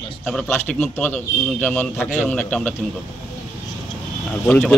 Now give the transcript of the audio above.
তারপরে প্লাস্টিক মুক্ত যেমন থাকে, এমন একটা আমরা থিম করবো। আর গরিবদের।